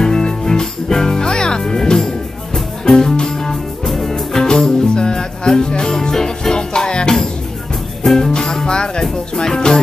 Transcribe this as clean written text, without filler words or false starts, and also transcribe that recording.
Oh ja. Uit huis, hè, van het surfstrand daar ergens. Haar vader heeft volgens mij die kleine.